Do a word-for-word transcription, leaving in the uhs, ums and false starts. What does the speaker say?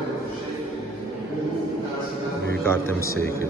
Büyük Artemis heykeli.